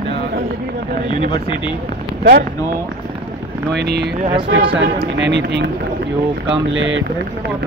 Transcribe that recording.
The university. Sir? No any restriction in anything. You come late, you